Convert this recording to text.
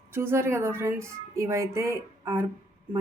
చూసారు కదా ఫ్రెండ్స్, ఇవైతే ఆరు.